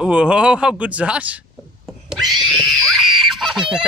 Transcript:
Whoa, how good's that?